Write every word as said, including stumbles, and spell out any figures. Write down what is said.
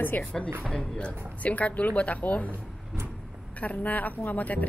Here. SIM card dulu buat aku. Karena aku nggak mau tethering.